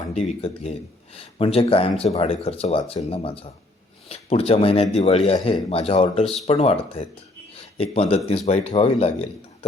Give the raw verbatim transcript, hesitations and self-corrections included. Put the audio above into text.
भांडी विकत घेईन, म्हणजे कायमचे भाडे खर्च वाचेल ना माझा. पुढच्या महिन्यात दिवाळी आहे, माझ्या ऑर्डर्स पण वाढत आहेत. एक मदतनीस बाई ठेवावी लागेल.